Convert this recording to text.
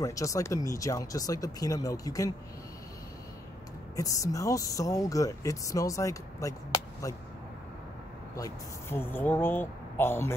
Just like the mijiang, just like the peanut milk, you can. It smells so good. It smells like floral almond.